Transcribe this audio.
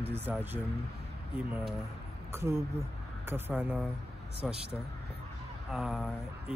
Zajim ima klub, kafana, svašta. A.